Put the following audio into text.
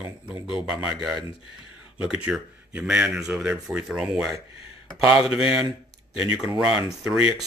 Don't go by my guidance. Look at your manuals over there before you throw them away. Positive in, then you can run 3